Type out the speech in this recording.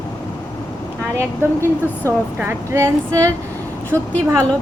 আর একদম কিন্তু সফট। আর ট্রেন্ডসের সত্যি ভালো।